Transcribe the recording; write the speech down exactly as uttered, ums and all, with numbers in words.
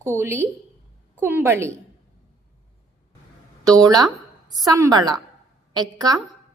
ಕೂಲಿ, ಕುಂಬಳಿ. ತೋಳ, ಸಂಬಳ. ಎಕ್ಕ.